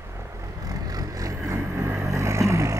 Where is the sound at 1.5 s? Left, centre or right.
Right.